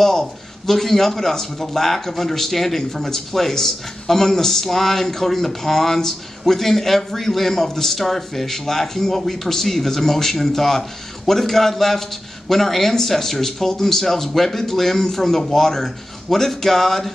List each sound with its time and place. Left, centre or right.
0.0 s speech: centre